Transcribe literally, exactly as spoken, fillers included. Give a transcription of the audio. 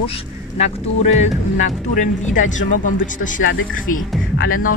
Na, których, na którym widać, że mogą być to ślady krwi, ale nóż.